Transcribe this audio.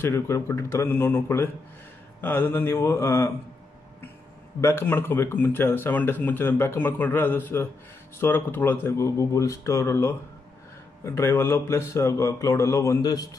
ಕೊಟ್ಟಿರ್ತಾರೆ, ಅದನ್ನು ನೋಡ್ಕೊಳ್ಳಿ. ಅದನ್ನು ನೀವು ಬ್ಯಾಕಪ್ ಮಾಡ್ಕೋಬೇಕು ಮುಂಚೆ, 7 ಡೇಸ್ ಮುಂಚೆ ಬ್ಯಾಕಪ್ ಮಾಡ್ಕೊಂಡ್ರೆ ಅದು ಸ್ಟೋರಾಗಿ ಕೂತ್ಕೊಳ್ಳುತ್ತೆ. ಗೂಗಲ್ ಸ್ಟೋರಲ್ಲೋ, ಡ್ರೈವಲ್ಲೋ ಪ್ಲಸ್ ಕ್ಲೌಡಲ್ಲೋ ಒಂದು.